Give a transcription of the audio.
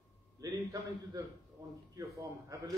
Let him come onto your farm, have a look.